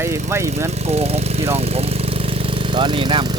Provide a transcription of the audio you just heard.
ไวเหมือนโกหกพี่น้องผม ตอนนี้น้ำ